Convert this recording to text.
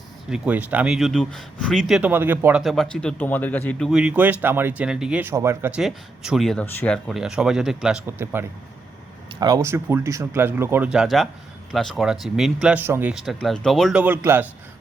Request. আমি যদি ফ্রিতে তোমাদেরকে পড়াতে পারছি, তো তোমাদের কাছে এটুকুই রিকোয়েস্ট, আমার এই চ্যানেলটিকে সবার কাছে ছড়িয়ে দাও শেয়ার করে, আর সবাই যাতে ক্লাস করতে পারে। আর অবশ্যই ফুল টিউশন ক্লাসগুলো করো, যা যা ক্লাস করাচ্ছি, মেইন ক্লাস সঙ্গে extra class, double double class.